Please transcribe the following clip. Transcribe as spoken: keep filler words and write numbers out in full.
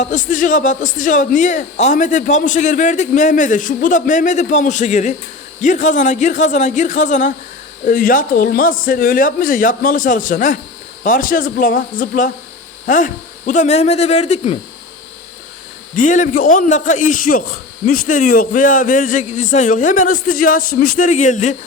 Isıtıcı kapat, ısıtıcı kapat. Niye? Ahmet'e pamuk şeker verdik, Mehmet'e. Şu bu da Mehmet'in pamuk şekeri. Gir kazana, gir kazana, gir kazana. E, yat olmaz. Sen öyle yapmayacaksın. Yatmalı çalışacaksın. Heh. Karşıya zıplama, zıpla. Heh. Bu da Mehmet'e verdik mi? Diyelim ki on dakika iş yok. Müşteri yok veya verecek insan yok. Hemen ısıtıcıyı aç. Müşteri geldi.